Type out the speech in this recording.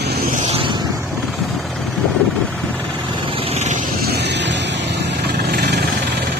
(no speech)